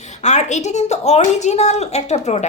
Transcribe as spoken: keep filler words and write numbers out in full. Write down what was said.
আর এটা কিন্তু অরিজিনাল একটা প্রোডাক্ট।